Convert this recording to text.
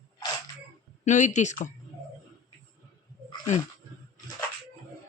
నువ్వు ఇది తీసుకో.